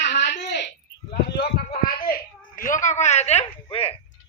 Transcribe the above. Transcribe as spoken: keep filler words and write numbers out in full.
હાદે. લાવ્યો કાકો હાદે. બીજો કાકો આયા છે? ઉભે.